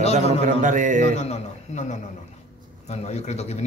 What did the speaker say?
No, no, per andare. No, io credo che